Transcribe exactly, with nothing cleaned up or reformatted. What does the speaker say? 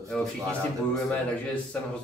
Jo, všichni s tím bojujeme, takže jsem hrozně.